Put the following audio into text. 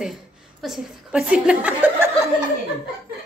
पसीना। पसीना।